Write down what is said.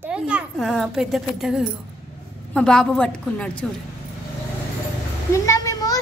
పెద్ద పెద్దగా ఇగో మా బాబు పట్టుకున్నాడు చూడు. నిన్న మేము.